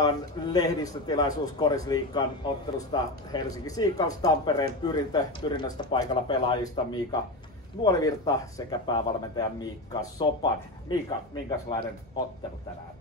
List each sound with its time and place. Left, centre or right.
0.0 s a man's voice: centre